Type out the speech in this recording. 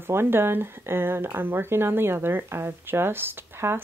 One done, and I'm working on the other. I've just passed.